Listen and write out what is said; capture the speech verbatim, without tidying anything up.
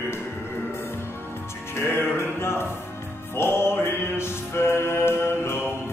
To care enough for his fellow.